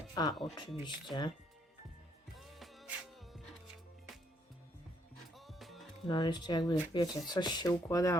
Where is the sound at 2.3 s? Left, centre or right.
Centre.